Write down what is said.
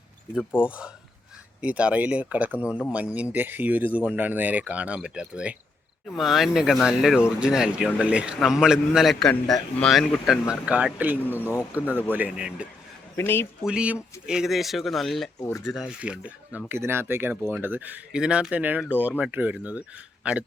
ഇതിപ്പോൾ ഈ തറയിൽ കിടക്കുന്നതുകൊണ്ട് മഞ്ഞിന്റെ ഈ ഒരു ഇത് കൊണ്ടാണ് നേരെ കാണാൻ പറ്റാത്തത്. മാനിനൊക്കെ നല്ലൊരു ഒറിജിനാലിറ്റി ഉണ്ടല്ലേ. നമ്മൾ ഇന്നലെ കണ്ട മാൻകുട്ടന്മാർ കാട്ടിൽ നിന്ന് നോക്കുന്നത് പോലെ തന്നെയുണ്ട്. പിന്നെ ഈ പുലിയും ഏകദേശമൊക്കെ നല്ല ഒറിജിനാലിറ്റി ഉണ്ട്. നമുക്കിതിനകത്തേക്കാണ് പോകേണ്ടത്. ഇതിനകത്ത് തന്നെയാണ് ഡോർമെട്രി വരുന്നത്. അടുത്ത.